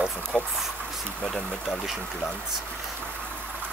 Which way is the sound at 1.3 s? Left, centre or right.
Centre.